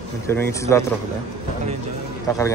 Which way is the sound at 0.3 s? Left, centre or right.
Centre.